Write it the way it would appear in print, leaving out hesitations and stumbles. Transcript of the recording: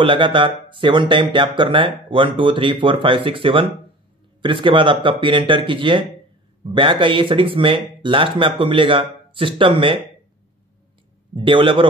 लगातार 7 time tap करना है, 1 2 3 4 5 6 7। फिर इसके बाद आपका पिन एंटर कीजिए। बैक आइए सेटिंग्स में, लास्ट में आपको मिलेगा सिस्टम में डेवलपर।